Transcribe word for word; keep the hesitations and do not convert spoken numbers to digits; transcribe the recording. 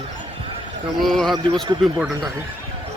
त्यामुळं हा दिवस खूप इम्पॉर्टंट आहे.